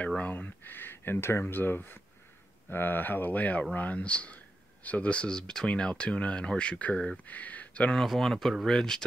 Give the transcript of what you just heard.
Tyrone in terms of how the layout runs. So this is between Altoona and Horseshoe Curve. So I don't know if I want to put a ridge to